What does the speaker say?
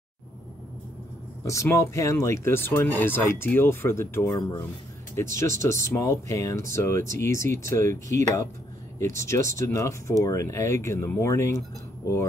A small pan like this one is ideal for the dorm room. It's just a small pan, so it's easy to heat up. It's just enough for an egg in the morning or